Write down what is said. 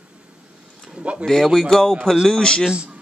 There we go, pollution.